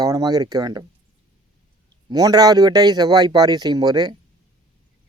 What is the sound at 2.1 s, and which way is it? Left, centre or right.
Speech, centre.